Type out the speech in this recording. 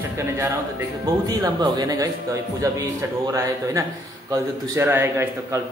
Start करने जा रहा हूँ। तो देखिए बहुत ही लंबा हो गया ना गाइस, तो अभी पूजा भी स्टार्ट हो रहा है। तो है ना, कल जो दशहरा है गाइस, तो कल।